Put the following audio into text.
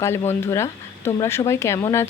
সকাল বন্ধুরা, তোমরা সবাই কেমন আছো?